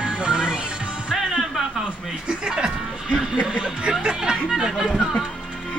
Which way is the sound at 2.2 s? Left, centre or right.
Right.